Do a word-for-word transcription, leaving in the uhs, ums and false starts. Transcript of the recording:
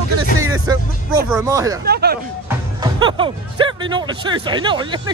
Not going to see this at Rotherham, are you? No! Oh, definitely not on a Tuesday night.